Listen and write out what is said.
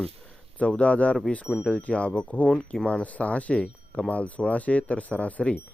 14,020 क्विंटलची आवक होऊन किमान 600, कमाल 1600 तर सरासरी.